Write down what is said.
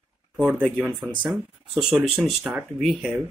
For the given function. So solution start, we have.